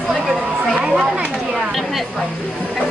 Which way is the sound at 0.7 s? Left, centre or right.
Centre.